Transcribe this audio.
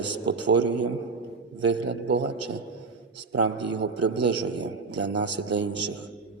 Спотворює вигляд Бога, чи справді його приближує для нас і для інших.